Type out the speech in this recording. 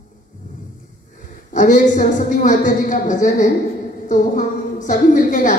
अब एक सरस्वती माता जी का भजन है, तो हम सभी मिलके गा।